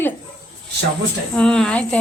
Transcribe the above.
Shop style. ಹ್ಞೂ, ಆಯ್ತು.